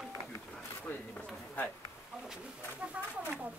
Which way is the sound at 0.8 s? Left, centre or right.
Left.